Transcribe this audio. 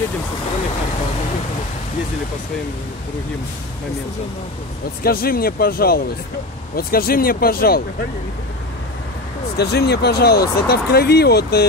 Едем со стороны Харькова, мы ехали, ездили по своим другим моментам. Вот скажи мне, пожалуйста, вот скажи мне, пожалуйста, скажи мне, пожалуйста, это в крови вот.